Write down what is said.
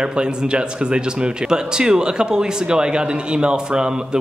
Airplanes and jets because they just moved here. But two, a couple weeks ago I got an email from the